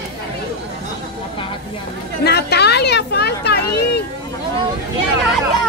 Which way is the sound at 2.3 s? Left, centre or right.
Left.